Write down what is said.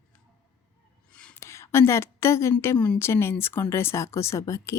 ಒಂದು ಅರ್ಧ ಗಂಟೆ ಮುಂಚೆ ನೆನೆಸ್ಕೊಂಡ್ರೆ ಸಾಕು ಸಬ್ಬಕ್ಕಿ.